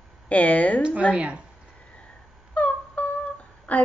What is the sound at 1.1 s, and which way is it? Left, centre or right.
Speech, right.